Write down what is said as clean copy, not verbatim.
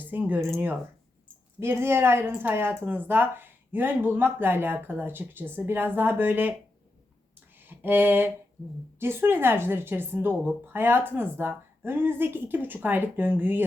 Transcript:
Görünüyor. Bir diğer ayrıntı hayatınızda yön bulmakla alakalı açıkçası. Biraz daha böyle cesur enerjiler içerisinde olup hayatınızda önünüzdeki 2,5 aylık döngüyü